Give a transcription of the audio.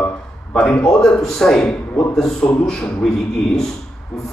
But in order to say what the solution really is, we